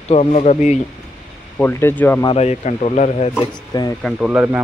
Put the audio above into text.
तो हम लोग अभी वोल्टेज जो हमारा ये कंट्रोलर है, देख सकते हैं कंट्रोलर में।